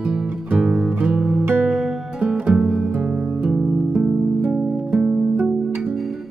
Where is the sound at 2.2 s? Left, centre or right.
Right.